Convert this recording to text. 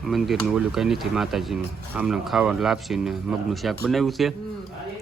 મંદિરનું ઓલું કંઈ નથી માતાજીનું. આમને ખાવાનું લાપસીને મગનું શાક બનાવ્યું છે.